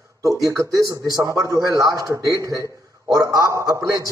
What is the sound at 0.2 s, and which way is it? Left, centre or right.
A man's voice, right.